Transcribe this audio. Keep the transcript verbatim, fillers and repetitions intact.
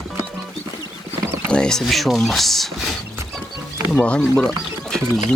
Neyse bir şey olmaz. Bakın bura pürüzlü.